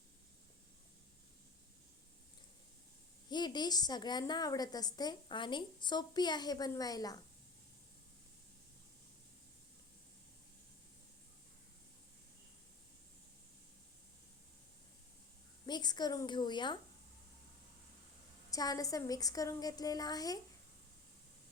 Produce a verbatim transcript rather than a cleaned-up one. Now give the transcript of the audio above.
ही dish सगळ्यांना आवडत असते आणि सोपी आहे बनवायला. मिक्स करून घेऊया. छान असं मिक्स करून घेतलेलं आहे.